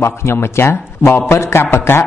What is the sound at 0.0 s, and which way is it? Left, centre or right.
Speech, left.